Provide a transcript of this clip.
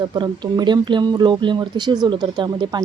परंतु medium flame low फ्लेमवरती शिजवलं तर त्यामध्ये पाणी.